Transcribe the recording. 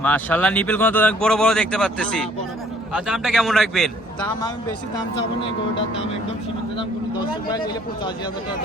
মাশাআল্লাহ, নিপিল কোনো তো অনেক বড় বড় দেখতে পাচ্তেছি। আর দামটা কেমন রাখবেন? দাম আমি বেশি দাম চাবো না, এই গরুটার দাম একদম সীমিত দাম, কোনো দর্শক ভাই নিলে 85,000 টাকা।